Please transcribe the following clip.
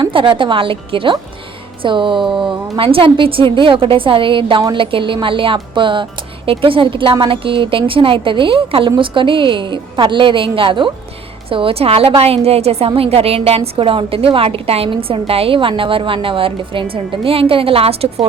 తర్వాత వాళ్ళు ఎక్కిర్రు. సో మంచి అనిపించింది. ఒకటేసారి డౌన్లోకి వెళ్ళి మళ్ళీ అప్ ఎక్కేసరికి ఇట్లా మనకి టెన్షన్ అవుతుంది. కళ్ళు మూసుకొని పర్లేదు, ఏం కాదు. సో చాలా బాగా ఎంజాయ్ చేసాము. ఇంకా రెయిన్ డ్యాన్స్ కూడా ఉంటుంది, వాటికి టైమింగ్స్ ఉంటాయి, 1 hour 1 hour difference ఉంటుంది. ఇంకా లాస్ట్.